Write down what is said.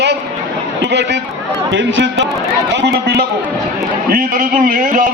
కట్టి పెన్షన్ బిల్లకు ఈ దరిద్రులు ఏ.